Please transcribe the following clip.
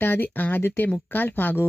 ആദ്യത്തെ മുക്കാൽ ഭാഗവും.